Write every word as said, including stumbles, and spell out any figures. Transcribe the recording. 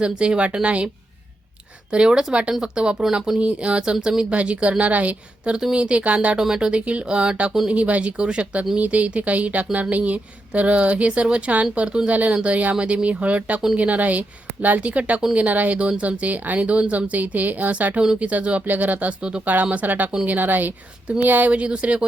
चमचे हे वाटण आहे. तर एवढंच वाटण फक्त वापरून आपण ही चमचमीत भाजी करणार आहे. तर तुम्ही इथे कांदा, टोमॅटो देखील टाकून ही भाजी करू शकतात. मी इथे इथे काही टाकणार नाही आहे. तर हे सर्व छान परतून झाल्यानंतर यामध्ये मी हळद टाकून घेणार आहे, लाल तिखट टाकून घेणार आहे दोन चमचे आणि दोन चमचे इथे साठवणुकीचा जो आपल्या घरात असतो तो काळा मसाला टाकून घेणार आहे. तुम्ही याऐवजी दुसरे.